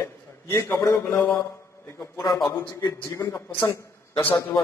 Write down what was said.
ये कपड़े में बना हुआ एक पूरा पाबूजी के जीवन का प्रसंग दर्शाते हुआ।